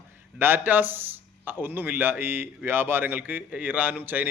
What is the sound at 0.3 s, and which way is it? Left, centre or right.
A man's voice, right.